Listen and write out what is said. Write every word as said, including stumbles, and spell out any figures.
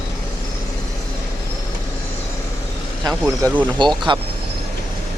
ทั้งพุ่นก็รุ่นหกครับ